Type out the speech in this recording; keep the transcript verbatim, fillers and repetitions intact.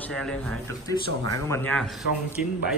Xe liên hệ trực tiếp số điện thoại của mình nha, không chín bảy.